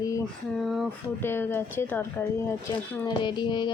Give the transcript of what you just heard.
ফুটে গেছে, তরকারি হচ্ছে রেডি হয়ে গেছে।